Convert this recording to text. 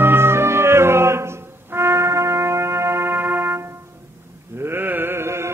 Usmievať.